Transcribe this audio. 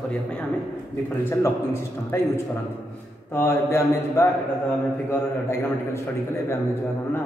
କରିବା ପାଇଁ ଆମେ ଡିଫରେନ୍ସିଆଲ ଲକିଂ ସିଷ୍ଟମଟା ୟୁଜ୍ କରନ୍ତି। ତ ଏବେ ଆମେ ଯିବା, ଏଇଟା ତ ଆମେ ଫିଗର ଡାଇଗ୍ରାମାଟିକାଲ ଷ୍ଟଡି କଲେ। ଏବେ ଆମେ ଯିବା କ'ଣ ନା।